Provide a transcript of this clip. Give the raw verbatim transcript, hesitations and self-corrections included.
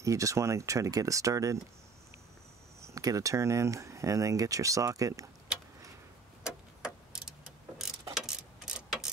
You just want to try to get it started, get a turn in, and then get your socket.